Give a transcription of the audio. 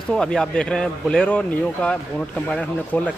तो अभी आप देख रहे हैं बोलेरो नियो का बोनट कंपार्टमेंट हमने खोल रखा।